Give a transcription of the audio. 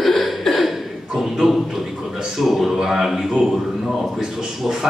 condotto, dico da solo, a Livorno questo suo